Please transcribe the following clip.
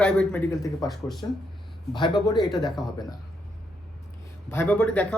Private medical থেকে পাশ করছেন, viva বোর্ডে এটা দেখা হবে না। ভাইবা বোর্ডে দেখা।